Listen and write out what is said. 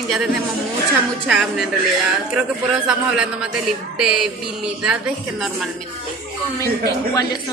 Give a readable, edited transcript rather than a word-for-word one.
Ya tenemos mucha, mucha hambre en realidad. Creo que por eso estamos hablando más de debilidades que normalmente. Comenten cuáles son.